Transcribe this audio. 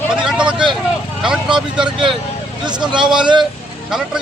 10 గంటలకి collector office దగ్గరికి తీసుకుని రావాలి. కలెక్టర్.